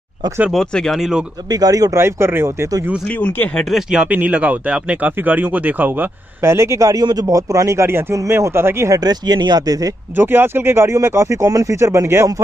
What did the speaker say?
अक्सर बहुत से ज्ञानी लोग जब भी गाड़ी को ड्राइव कर रहे होते हैं तो यूजली उनके हेडरेस्ट यहाँ पे नहीं लगा होता है। आपने काफ़ी गाड़ियों को देखा होगा, पहले की गाड़ियों में जो बहुत पुरानी गाड़ियाँ थी उनमें होता था कि हेडरेस्ट ये नहीं आते थे, जो कि आजकल के गाड़ियों में काफ़ी कॉमन फीचर बन गया है।